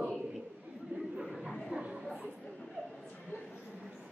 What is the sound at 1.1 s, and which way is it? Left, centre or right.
Chatter, centre.